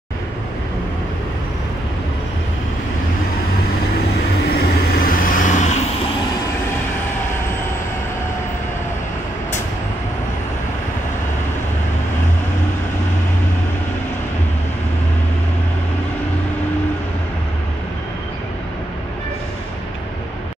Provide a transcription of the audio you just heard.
(no speech)